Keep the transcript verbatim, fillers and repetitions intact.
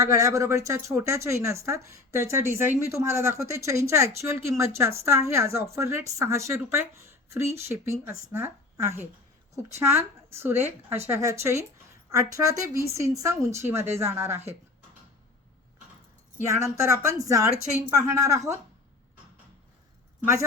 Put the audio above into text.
गळ्याबरोबरच्या छोट्या चेन असतात, त्याच्या डिझाईन मी तुम्हाला दाखवते. चेनच्या ॲक्च्युअल किंमत जास्त आहे. आज ऑफर रेट सहाशे रुपये, फ्री शिपिंग असणार आहे. खूप छान सुरेख अशा ह्या चेन अठरा ते वीस इंच उंचीमध्ये जाणार आहेत. यानंतर आपण जाड चेन पाहणार आहोत. माझ्या.